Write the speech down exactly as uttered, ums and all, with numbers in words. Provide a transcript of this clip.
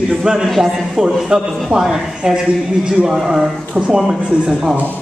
The running back and forth of the choir as we, we do our, our performances and all.